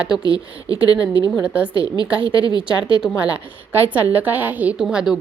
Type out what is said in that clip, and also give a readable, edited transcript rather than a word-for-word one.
की इकडे नंदिनी म्हणत असते, मी काहीतरी विचारते तुम्हाला, काय चाललं काय आहे तुम्हा?